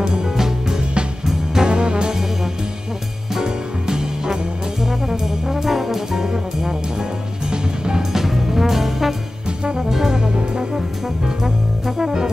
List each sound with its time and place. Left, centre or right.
0.0 s music: centre
1.7 s brass instrument: right
3.3 s music: right
5.6 s brass instrument: centre
7.5 s music: right
8.1 s brass instrument: centre
9.8 s music: centre
10.1 s brass instrument: right
12.0 s brass instrument: right